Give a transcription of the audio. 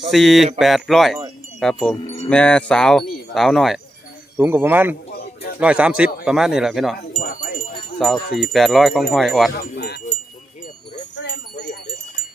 4800ครับผม แม่สาวสาวน้อย สูงกว่าประมาณ130ประมาณนี้แหละพี่น้อง 24,800ของห้อยออด